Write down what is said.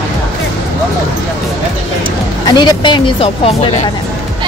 อันนี้ได้แป้งดินสอพองด้วยไหมคะเนี่ย?